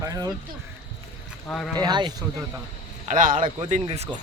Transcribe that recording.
Hey, hi. ఆడ ఆడ కోతిని తీసుకో.